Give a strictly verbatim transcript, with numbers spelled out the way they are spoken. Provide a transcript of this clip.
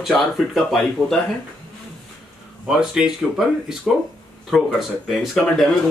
चार फीट का पाइप होता है और स्टेज के ऊपर इसको थ्रो कर सकते हैं। इसका मैं डेमो दूंगा।